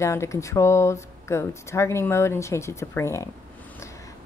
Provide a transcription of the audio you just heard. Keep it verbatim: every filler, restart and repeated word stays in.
Down to controls, go to targeting mode and change it to pre-aim.